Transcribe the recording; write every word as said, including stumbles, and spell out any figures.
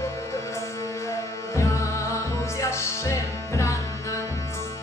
Yaus Yashem.